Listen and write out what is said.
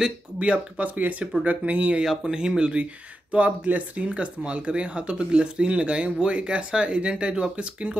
भी आपके पास कोई ऐसे प्रोडक्ट नहीं है या आपको नहीं मिल रही तो आप ग्लिसरीन का इस्तेमाल करें, हाथों पर ग्लिसरीन लगाएं। वो एक ऐसा एजेंट है जो आपकी स्किन को